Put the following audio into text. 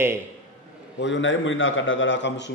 Oyo naye mulina akadagala.